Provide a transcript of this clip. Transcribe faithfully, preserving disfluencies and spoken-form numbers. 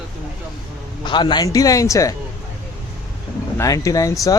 हा नाईन्टी नाईनचा आहे. नाईन्टी नाईनचा.